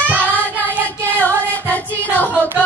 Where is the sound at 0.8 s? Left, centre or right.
Left.